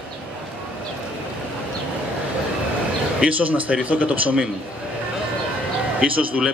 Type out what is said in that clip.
Ίσως να στερηθώ και το ψωμί μου. Ίσως δουλέψω.